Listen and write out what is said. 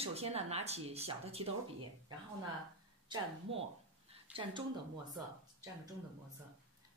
首先呢，拿起小的提头笔，然后呢蘸墨，蘸中等墨色，蘸个中等墨色。